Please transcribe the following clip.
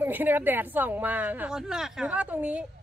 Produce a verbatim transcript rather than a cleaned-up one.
ตรงนี้นะคะแดดส่องมาค่ะ ร้อนมากค่ะ หรือว่าตรงนี้